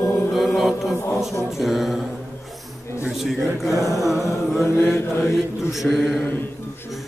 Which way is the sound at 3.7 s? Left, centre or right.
Left.